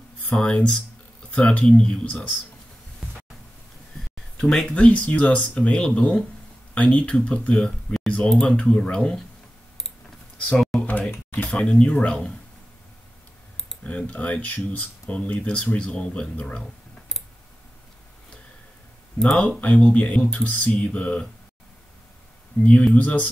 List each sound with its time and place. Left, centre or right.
0.4 s speech: centre
4.4 s speech: centre
10.5 s typing: centre
10.9 s a sound: left
11.5 s speech: centre
13.8 s speech: left
19.1 s speech: centre
19.6 s speech: left
22.6 s speech: left